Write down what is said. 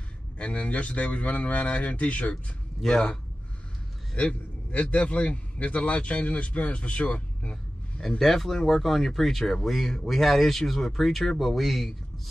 And then yesterday we was running around out here in t-shirts. Yeah. It's a life-changing experience for sure. You know? And definitely work on your pre-trip. We had issues with pre-trip, but we